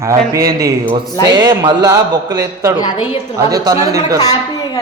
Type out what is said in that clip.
Happy ఏంది, వస్తే మళ్ళా బొక్కలు ఎత్తాడు. నేను అదే చెప్తున్నా. అదే తన్నులు తింటారు. హ్యాపీ.